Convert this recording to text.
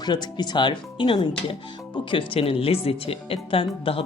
Pratik bir tarif. İnanın ki bu köftenin lezzeti etten daha